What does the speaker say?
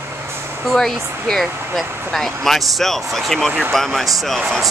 Who are you here with tonight? Myself. I came out here by myself.